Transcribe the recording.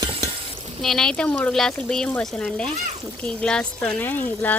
నేనైతే 3 గ్లాసులు బియ్యం పోసానండి. ఈ గ్లాస్తోనే ఈ గ్లాస్.